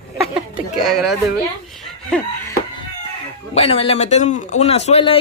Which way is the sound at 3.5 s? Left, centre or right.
Centre.